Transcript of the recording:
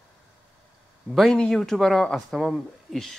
بین یوتیوبرها از تمام.